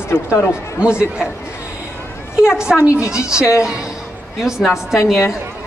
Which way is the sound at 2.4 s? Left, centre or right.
Centre.